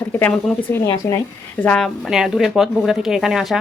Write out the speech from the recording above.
থেকে তেমন কোনো কিছুই নিয়ে আসি নাই, যা মানে দূরের পথ বগুড়া থেকে এখানে আসা।